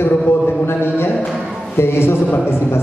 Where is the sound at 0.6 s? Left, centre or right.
Left.